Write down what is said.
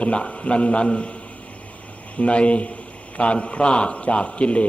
ขณะนั้นๆ ในการพรากจากกิเล